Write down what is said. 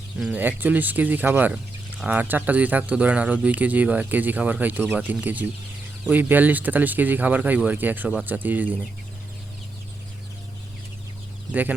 41 KG খাবার, আর চারটা যদি থাকতো ধরেন আরও 2 কেজি বা 1 কেজি খাবার খাইতো বা 3 কেজি, ওই 42-43 কেজি খাবার খাইবো আর কি 100 বাচ্চা 30 দিনে। দেখেন।